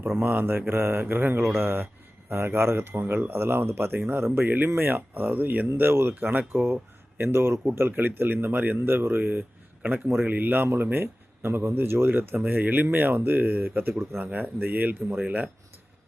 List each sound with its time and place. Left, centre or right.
0.2 s speech: right